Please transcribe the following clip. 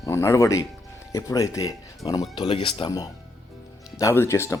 మన నడవడి ఎప్పుడైతే మనము తొలగిస్తామో, దావీదు చేసిన.